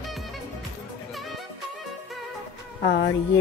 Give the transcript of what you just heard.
और ये।